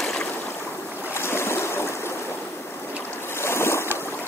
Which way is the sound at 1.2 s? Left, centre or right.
Left.